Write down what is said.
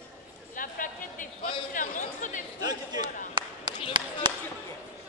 La plaquette des fois, tu la montres des fois. Voilà.